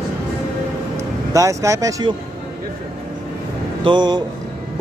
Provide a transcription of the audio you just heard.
The Sky Patio. तो।